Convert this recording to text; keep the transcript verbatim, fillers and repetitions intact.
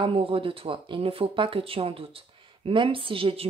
Amoureux de toi, il ne faut pas que tu en doutes. Même si j'ai du